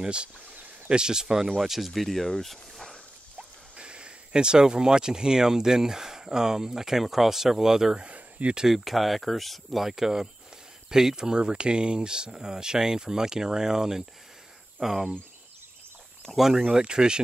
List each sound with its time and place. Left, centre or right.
0.0 s speech: centre
3.3 s speech: right
8.0 s a sound: right
8.5 s speech: centre
16.3 s speech: centre